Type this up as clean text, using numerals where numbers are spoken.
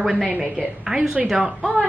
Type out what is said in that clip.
When they make it. I usually don't. Oh, I